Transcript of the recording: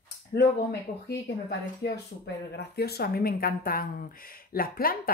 Luego me cogí, que me pareció súper gracioso, a mí me encantan las plantas.